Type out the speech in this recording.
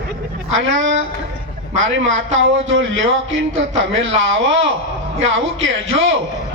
અને મારી માતાઓ જો લ્યો કીન તો તમે લાવો, એ આવું કહેજો.